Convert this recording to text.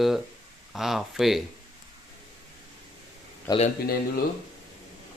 AV. Kalian pindahin dulu.